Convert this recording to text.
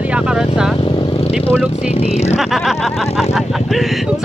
Karon sa Dipolog City.